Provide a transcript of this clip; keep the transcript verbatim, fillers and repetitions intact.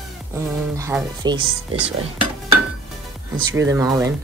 And have it face this way. And screw them all in.